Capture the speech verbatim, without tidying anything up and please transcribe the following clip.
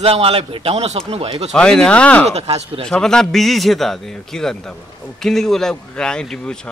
उहाँलाई भेटाउन सक्नु भएको छैन। होइन, के हो त खास कुरा? सबभन्दा बिजी छ त, के गर्ने त अब, किनकि उसलाई कहाँ इन्टरभ्यू छ।